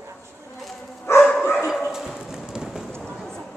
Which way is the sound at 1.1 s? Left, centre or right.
Left.